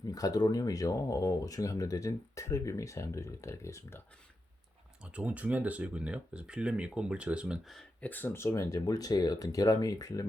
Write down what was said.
가도리늄이죠. 중에 함유되진 테르뷴이 사용되고 있다 이렇게 있습니다. 좋은 중요한 데 쓰이고 있네요. 그래서 필름이 있고 물체가 있으면 X 쏘면 이제 물체의 어떤 결함이 필름.